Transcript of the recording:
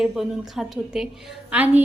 बनवून खात होते आणि.